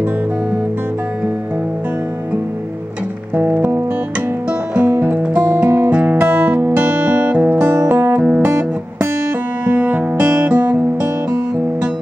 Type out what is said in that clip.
(no speech)